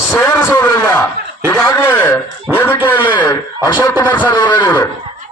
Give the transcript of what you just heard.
ಸೇರಿಸುವುದರಿಂದ ಈಗಾಗಲೇ ವೇದಿಕೆಯಲ್ಲಿ ಅಶೋಕ್ ಕುಮಾರ್ ಸರ್ ಅವರು ಹೇಳಿದರು.